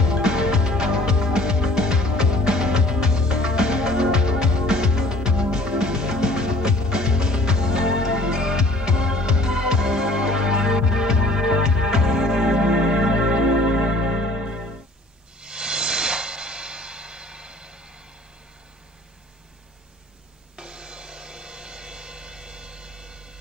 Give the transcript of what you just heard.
(no speech)